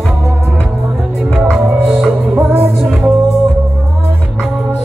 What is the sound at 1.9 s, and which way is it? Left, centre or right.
Music, centre.